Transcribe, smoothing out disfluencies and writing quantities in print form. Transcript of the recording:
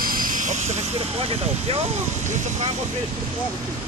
Ob du das wieder vorgeht auch? Ja, jetzt ein paar Mal wieder vor.